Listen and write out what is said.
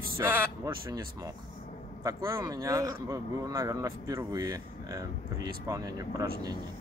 Все, больше не смог. Такое у меня было, наверное, впервые при исполнении упражнений.